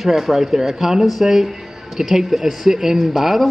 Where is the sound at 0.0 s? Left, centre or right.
Centre.